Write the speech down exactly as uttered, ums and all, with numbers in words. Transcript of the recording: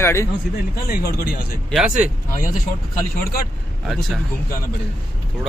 गाड़ी? हाँ, सीधा निकाल लेंगे शॉर्टकट यहाँ से। यहाँ से? हाँ, यहाँ से शॉर्ट, खाली शॉर्टकट। अच्छा। घूम के आना पड़ेगा। थोड़ा।